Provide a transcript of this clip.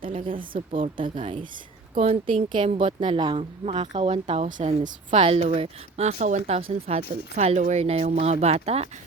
Talaga sa suporta, guys. Konting kembot na lang, makaka 1,000 follower, makaka 1,000 follower na yung mga bata.